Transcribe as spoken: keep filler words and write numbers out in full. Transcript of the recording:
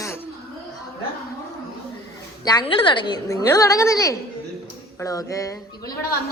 ഞങ്ങൾ തുടങ്ങി, നിങ്ങൾ തുടങ്ങുന്നില്ലേ വ്ളോഗ്? ഇവളിവിടെ.